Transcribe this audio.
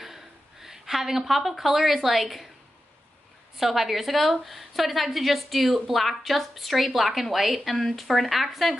Having a pop of color is like so 5 years ago. So I decided to just do black, just straight black and white. And for an accent